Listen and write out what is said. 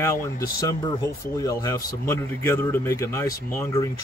Now in December, hopefully I'll have some money together to make a nice mongering